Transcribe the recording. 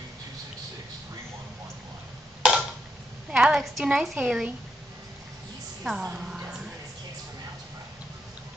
Alex, do nice, Haley. Aww.